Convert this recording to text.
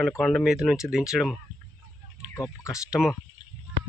కొండ మీద నుంచి దించడం గొప్ప కష్టము.